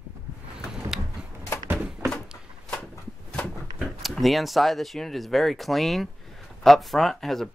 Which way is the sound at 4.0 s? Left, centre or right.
Centre.